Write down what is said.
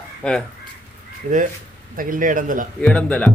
ഇത് തകിലിന്റെ ഇടന്തല. ഇടന്തല.